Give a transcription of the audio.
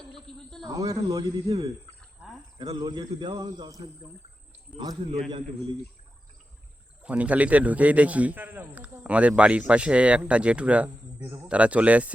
আমাকে একটা লগি দিতে হবে, একটা লগি একটু দাও, আমি যাওয়ার সময় দাও। আমার সেই লগি আনতে ভুলে গেছি। ফণিখালিতে ঢুকেই দেখি আমাদের বাড়ির পাশে একটা জেঠুরা তারা চলে এসছে।